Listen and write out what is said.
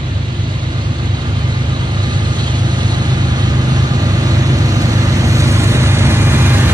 (no speech)